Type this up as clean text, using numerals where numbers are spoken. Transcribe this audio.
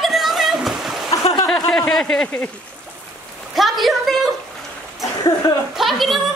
Cock-a-doodle-doo! Cock-a-doodle.